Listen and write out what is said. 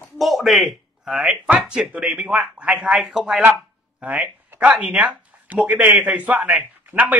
Bộ đề đấy, phát triển từ đề minh họa 2025. Đấy, các bạn nhìn nhá, một cái đề thầy soạn này 50.